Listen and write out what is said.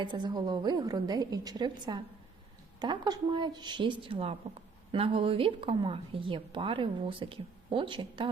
З голови, грудей і черевця. Також мають 6 лапок. На голові в комах є пари вусиків, очі та